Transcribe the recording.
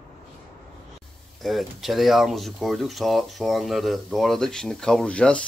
Evet, tereyağımızı koyduk. Soğanları doğradık. Şimdi kavuracağız.